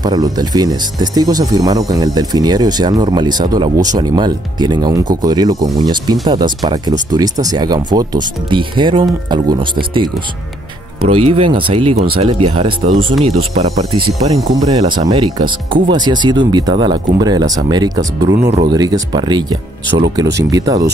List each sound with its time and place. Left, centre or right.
0.0 s speech: centre
11.1 s speech: right